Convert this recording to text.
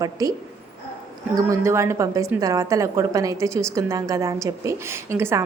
కాబట్టి ఇంక ముందు వాడిని పంపేసిన తర్వాత లక్కోడి పని అయితే చూసుకుందాం కదా అని చెప్పి ఇంకా.